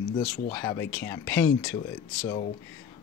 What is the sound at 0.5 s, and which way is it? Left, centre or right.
Speech, centre.